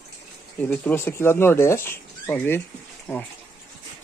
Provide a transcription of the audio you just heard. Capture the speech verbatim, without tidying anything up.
Ele trouxe aqui lá do Nordeste, pra ver, ó.